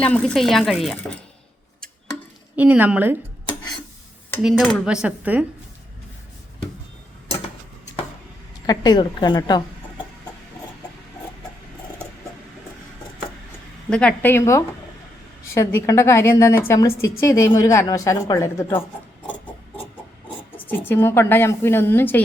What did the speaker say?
നമുക്ക് ചെയ്യാൻ കഴിയാം. ഇനി നമ്മൾ ഇതിന്റെ ഉൾവശത്ത് കട്ട് ചെയ്ത് കൊടുക്കുകയാണ് കേട്ടോ. ഇത് കട്ട് ചെയ്യുമ്പോൾ ശ്രദ്ധിക്കേണ്ട കാര്യം എന്താണെന്ന് വെച്ചാൽ നമ്മൾ സ്റ്റിച്ച് ചെയ്ത് കഴിയുമ്പോൾ ഒരു കാരണവശാലും കൊള്ളരുത് കേട്ടോ. സ്റ്റിച്ചിങ് കൊണ്ടാൽ നമുക്ക് പിന്നെ ഒന്നും ചെയ്യാൻ.